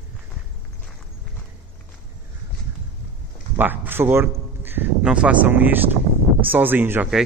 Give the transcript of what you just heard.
Vá, por favor, não façam isto sozinhos, ok?